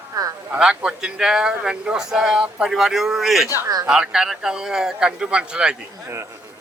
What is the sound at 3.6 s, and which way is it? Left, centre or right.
Speech, right.